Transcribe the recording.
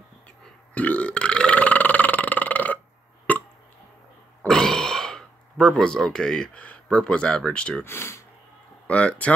Burp was okay. Burp was average too. But tell